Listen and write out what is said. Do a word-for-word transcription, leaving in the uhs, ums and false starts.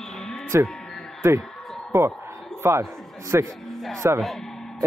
Two, three, four, five, six, seven.